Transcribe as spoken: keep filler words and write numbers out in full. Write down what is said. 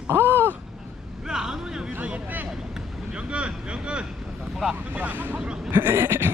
아. 왜 안 오냐 위로. 영근 영근. 돌아 돌아.